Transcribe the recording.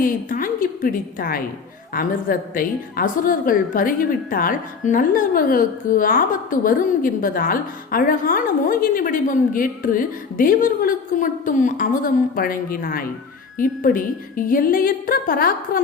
தாங்கி பிடித்தாய். அமிர்தத்தை அசுரர்கள் பருகிவிட்டால் நல்லவர்களுக்கு ஆபத்து வரும் என்பதால் அழகான மோகினி வடிவம் ஏற்று தேவர்களுக்கு மட்டும் அமுதம் வழங்கினாய். இப்படி எல்லையற்ற பராக்கிரம.